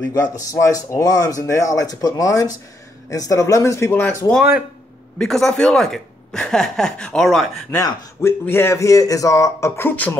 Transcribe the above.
We've got the sliced limes in there. I like to put limes instead of lemons. People ask why? Because I feel like it. All right, now what we have here is our accoutrement.